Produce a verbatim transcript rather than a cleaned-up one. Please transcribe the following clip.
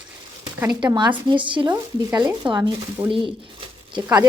খানিকটা মাছ নিয়ে এসেছিলো বিকালে, তো আমি বলি যে কাজের।